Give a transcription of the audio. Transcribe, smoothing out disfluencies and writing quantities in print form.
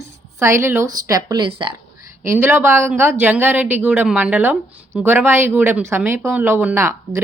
శైలిలో స్టెప్పులేశారు. ఇందులో భాగంగా జంగారెడ్డిగూడెం మండలం గురవాయిగూడెం సమీపంలో ఉన్న